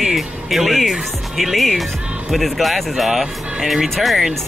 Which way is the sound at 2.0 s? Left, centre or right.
Right.